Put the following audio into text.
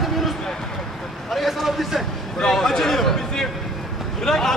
Yunus. Araya salabilirsen. Bravo. Acele yok. Bırak.